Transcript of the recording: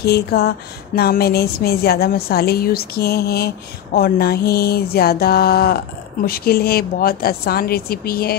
देखिएगा, ना मैंने इसमें ज़्यादा मसाले यूज़ किए हैं और ना ही ज़्यादा मुश्किल है, बहुत आसान रेसिपी है।